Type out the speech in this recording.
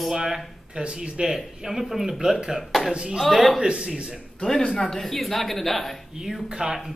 Why? Because he's dead. I'm gonna put him in the blood cup because he's dead this season. Glenn is not dead. He is not gonna die. You cotton.